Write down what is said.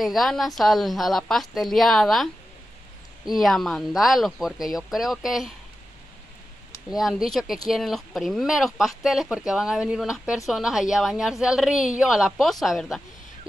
Ganas a la pasteleada y a mandarlos, porque yo creo que le han dicho que quieren los primeros pasteles porque van a venir unas personas allá a bañarse al río, a la poza, ¿verdad?